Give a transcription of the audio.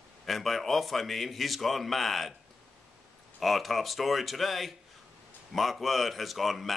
And by off I mean he's gone mad. Our top story today, Markward has gone mad.